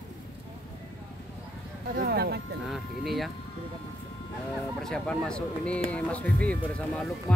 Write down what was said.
Nah, ini ya persiapan masuk ini Mas Vivi bersama Lukman.